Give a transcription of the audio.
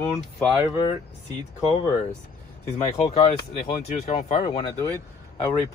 Fiber seat covers. Since my whole car is, the whole interior is carbon fiber, I want to do it. I already